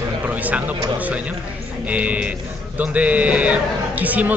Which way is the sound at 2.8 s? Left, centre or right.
Centre.